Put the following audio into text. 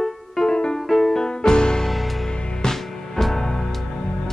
(no speech)